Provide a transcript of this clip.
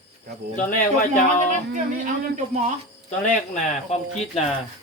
ครับผม ตอนแรกว่าจะ จบหมอใช่ไหมเครื่องนี้เอาจนจบหมอ ตอนแรกนะความคิดนะ